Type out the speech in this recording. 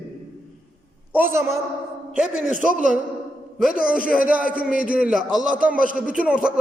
O zaman hepiniz toplanın ve du'u şühedâekum min dunillah. Allah'tan başka bütün ortaklar.